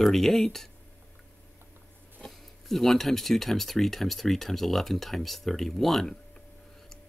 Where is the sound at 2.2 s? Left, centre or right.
Centre.